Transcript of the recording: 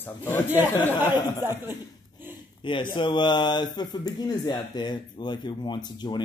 Sometimes. Yeah, exactly. Yeah, so for beginners out there, like who want to join